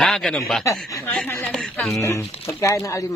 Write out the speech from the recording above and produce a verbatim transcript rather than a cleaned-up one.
Ah, ganun ba? Mm. Pagkain ng alimango.